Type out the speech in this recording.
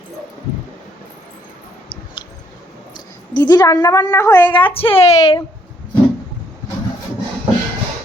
দিদি রান্না বান্না হয়ে গেছে।